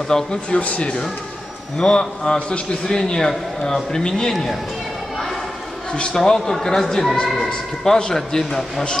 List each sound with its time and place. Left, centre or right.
0.3 s speech: left
1.8 s speech: centre
2.3 s speech: left
2.9 s speech: centre
6.1 s speech: centre